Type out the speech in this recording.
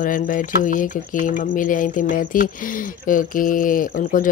बैठी हुई है क्योंकि मम्मी ले आई थी मेथी, क्योंकि उनको जो।